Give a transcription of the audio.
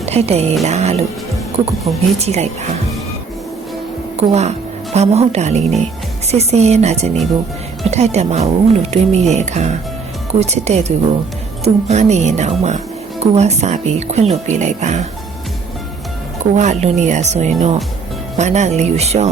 ထိုက်တန်ရဲ့လားလို့ကိုယ့်ကိုယ်ကိုမေးကြည့်လိုက်ပါ။ကိုယ်ကဘာမဟုတ်တာလေးနဲ့စိတ်ဆင်းရဲနာကျင်နေဖို့မထိုက်တန်ပါဘူးလို့တွေးမိတဲ့အခါကိုချစ်တဲ့သူကိုသူမှားနေရင်တောင်မှကိုယ်ကစပြီးခွင့်လွှတ်ပေးလိုက်ပါ။ကိုယ်ကလွန်နေတာဆိုရင်တော့မာနကလေးကိုလျှော့။